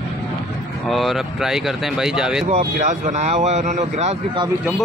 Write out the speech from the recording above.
और अब ट्राई करते हैं भाई जावेद को। अब गिलास बनाया हुआ है उन्होंने, गिलास भी काफ़ी जंबो।